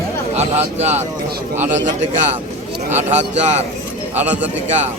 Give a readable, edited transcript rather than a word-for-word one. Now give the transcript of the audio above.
8000, 8000 টাকা, 8000, 8000 টাকা।